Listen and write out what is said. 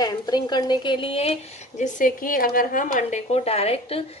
tampering करने के लिए, जिससे कि अगर हम अंडे को डायरेक्ट